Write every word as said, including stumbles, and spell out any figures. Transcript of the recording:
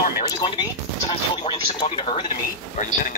Our marriage is going to be? Sometimes people be more interested in talking to her than to me. Are you sitting?